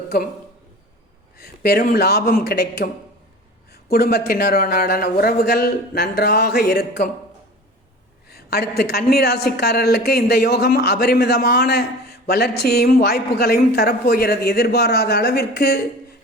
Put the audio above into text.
பெரும் லாபம் கிடைக்கும். குடும்பத்தினருடனான உறவுகள் நன்றாக இருக்கும். அடுத்து கன்னி ராசிக்காரர்களுக்கு இந்த யோகம் அபரிமிதமான வளர்ச்சியையும் வாய்ப்புகளையும் தரப்போகிறது. எதிர்பாராத அளவிற்கு.